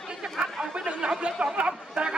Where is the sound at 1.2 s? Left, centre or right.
Right.